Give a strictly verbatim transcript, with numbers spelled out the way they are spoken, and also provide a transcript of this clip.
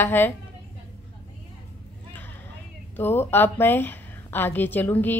है। तो अब मैं आगे चलूँगी।